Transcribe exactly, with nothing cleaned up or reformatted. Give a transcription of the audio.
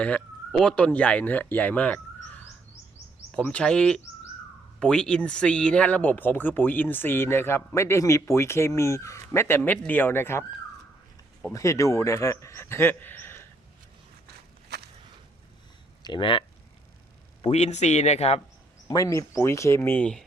ฮะโอ้ต้นใหญ่นะฮะใหญ่มาก ผมใช้ ปุ๋ยอินทรีย์นะฮะระบบผมคือปุ๋ยอินทรีย์นะครับ ไม่ได้มีปุ๋ยเคมีแม้แต่เม็ดเดียวนะครับ ผมให้ดูนะฮะ เห็นไหมฮะ ปุ๋ยอินทรีย์นะครับ ไม่มีปุ๋ยเคมี